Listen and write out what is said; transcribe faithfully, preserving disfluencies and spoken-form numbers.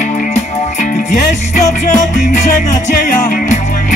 Wiesz dobrze o tym, że nadzieja.